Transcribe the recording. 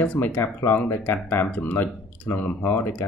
សមីការប្លង់ដែលកាត់តាមចំណុចក្នុងលំហដែលកាត់។